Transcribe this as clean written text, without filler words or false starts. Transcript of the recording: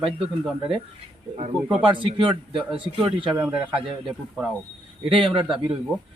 বাধ্য, কিন্তু আমরা প্রপার সিকিউরিটি হিসাবে আমরা কাজে ডেপুট করা হোক, এটাই আমরা দাবি রইব।